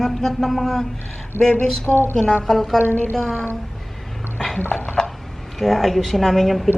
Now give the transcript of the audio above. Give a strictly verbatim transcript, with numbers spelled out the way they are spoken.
Ngat-ngat ng mga bebes ko, kinakalkal nila. Kaya ayusin namin yung